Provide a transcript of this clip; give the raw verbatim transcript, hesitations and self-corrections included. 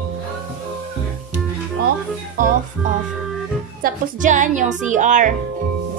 Off, off, off. Tapos dyan yung C R.